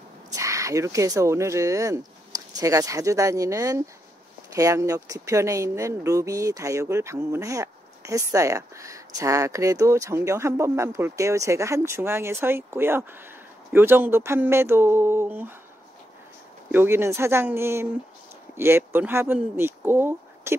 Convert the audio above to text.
자, 이렇게 해서 오늘은 제가 자주 다니는 계양역 뒤편에 있는 루비 다육을 방문했어요. 자, 그래도 전경 한 번만 볼게요. 제가 한 중앙에 서 있고요. 요 정도 판매동, 여기는 사장님 예쁜 화분 있고.